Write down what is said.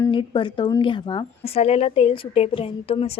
नीट परतवून घ्यावा. मसाल्याला तेल सुटेपर्यंत.